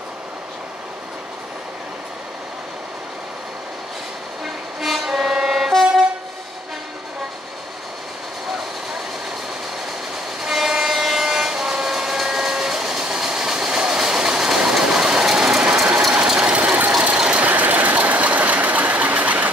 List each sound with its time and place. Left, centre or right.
4.7 s vehicle: centre
5.7 s vehicle: centre
10.4 s train: centre
16.3 s ratchet: right
17.5 s a sound: right